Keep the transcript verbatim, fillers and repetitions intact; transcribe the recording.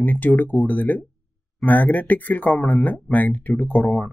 Magnitude കൂടുതൽ, magnetic field കോമ്പണൻറ്റിന് magnitude കുറവാണ്.